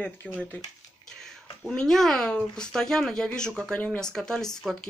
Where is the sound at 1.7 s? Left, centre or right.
Centre.